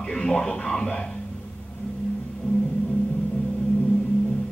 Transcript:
In Mortal Kombat.